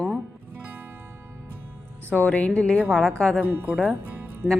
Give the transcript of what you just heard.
so rain லில்லியே வளர்க்காதவங்க கூட இந்த